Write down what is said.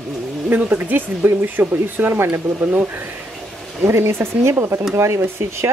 Минуток 10 бы им еще, и все нормально было бы. Но времени совсем не было, поэтому доварила сейчас.